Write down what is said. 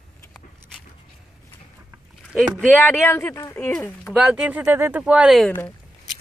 এই যে আড়ি আনছি, বালতি আনছি, তাতে তো পরে না।